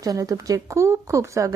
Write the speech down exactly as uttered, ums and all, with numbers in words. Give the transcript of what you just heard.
Channel तुमचे खूप खूप स्वागत.